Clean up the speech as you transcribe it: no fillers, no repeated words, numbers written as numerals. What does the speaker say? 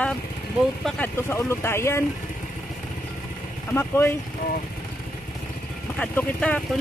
Boat pa kadto sa Ulutayan. Amakoy. Oo. Makadto kita.